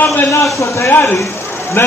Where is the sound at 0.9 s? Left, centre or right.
Left.